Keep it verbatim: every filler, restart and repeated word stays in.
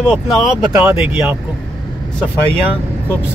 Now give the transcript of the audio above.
वो अपना आप बता देगी आपको। सफाइयाँ खूब।